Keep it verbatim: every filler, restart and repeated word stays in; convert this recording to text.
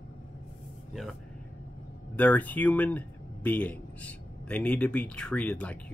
You know, they're human beings. They need to be treated like